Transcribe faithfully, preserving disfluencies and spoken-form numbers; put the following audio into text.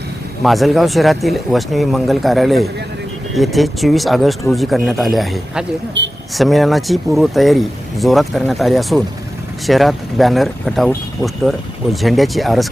माजलगाव शहरातील वैष्णवी मंगल कार्यालय येथे चोवीस ऑगस्ट रोजी करण्यात आले आहे. संमेलनाची पूर्वतयारी जोरात करण्यात आली असून शहरात banner, cutout, poster व झेंड्याची आरस.